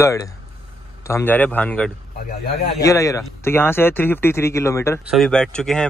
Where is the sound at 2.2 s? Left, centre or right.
Left.